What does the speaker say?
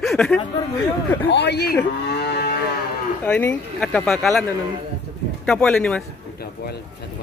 Oh iya. Oh, ini ada bakalan teman. Udah poel ini, Mas? Udah poel.